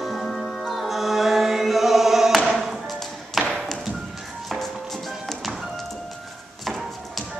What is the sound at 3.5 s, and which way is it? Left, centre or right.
Tap, centre.